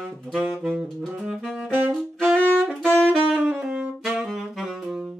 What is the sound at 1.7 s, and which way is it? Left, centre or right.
Music, right.